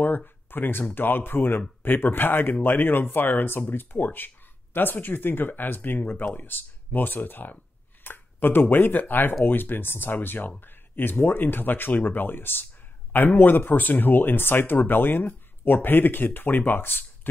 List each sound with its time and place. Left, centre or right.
0.0 s speech: left